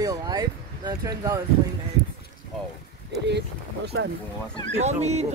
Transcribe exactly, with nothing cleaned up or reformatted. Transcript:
Alive. And it turns out it's laying eggs. Oh. It is. Mommy.